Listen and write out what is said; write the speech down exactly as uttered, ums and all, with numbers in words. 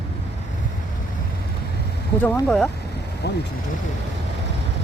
고정한 거야? 아니, 지금 저도.